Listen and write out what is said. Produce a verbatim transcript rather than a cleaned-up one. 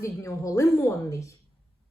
Від нього лимонний.